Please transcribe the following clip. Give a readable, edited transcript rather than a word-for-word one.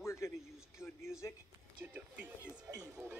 We're gonna use good music to defeat his evil.